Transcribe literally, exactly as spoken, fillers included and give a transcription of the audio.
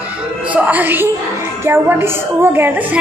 सो अभी क्या हुआ कि वो गया था।